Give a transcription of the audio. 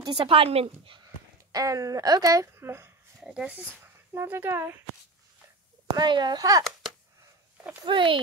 This apartment. Okay. I guess it's not the guy. My hat. Free.